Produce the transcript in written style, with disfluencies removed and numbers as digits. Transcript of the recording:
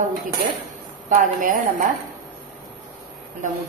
ஊற்றிட்டு இப்போ அது மேலே நம்ம அந்த